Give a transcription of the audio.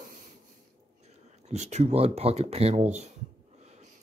There's two rod pocket panels.